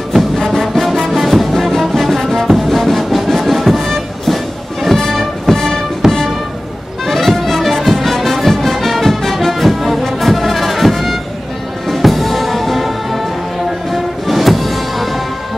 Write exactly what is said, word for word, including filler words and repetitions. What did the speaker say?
(no speech)